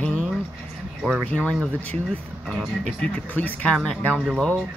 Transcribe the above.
Pain or healing of the tooth, if you could please comment down below.